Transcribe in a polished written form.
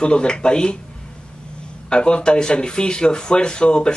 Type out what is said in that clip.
Frutos del país, a costa de sacrificio, esfuerzo,